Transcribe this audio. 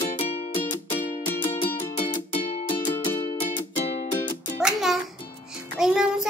Hola, hoy vamos